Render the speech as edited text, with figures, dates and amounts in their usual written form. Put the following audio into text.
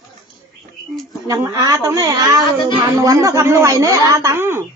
Nhằng a tăng nè, a mà nuôn nó cầm luai nè, a tăng.